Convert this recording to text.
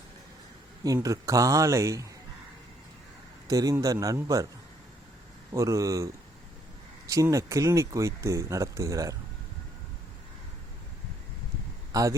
இன்று காலை தெரிந்த நண்பர் ஒரு சின்ன கிளினிக் வைத்து நடத்துகிறார்.